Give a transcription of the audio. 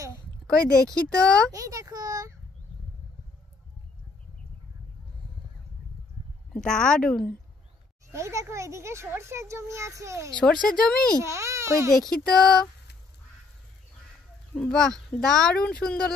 কই দেখি তো। এই দেখো। দারুণ। এই দেখো, এদিকে সরষের জমি আছে। সরষের জমি? হ্যাঁ। কই দেখি তো। বাহ, দারুণ সুন্দর।